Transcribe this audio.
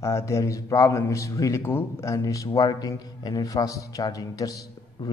there is a problem. It's really cool and it's working and it's fast charging. That's